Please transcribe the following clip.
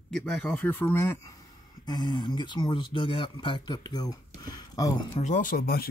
Get back off here for a minute and get some more of this dug out and packed up to go. Oh, there's also a bunch of